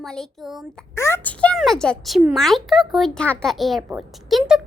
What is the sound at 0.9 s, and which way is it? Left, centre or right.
Speech, centre.